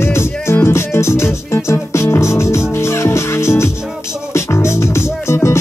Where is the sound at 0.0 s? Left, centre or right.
Left.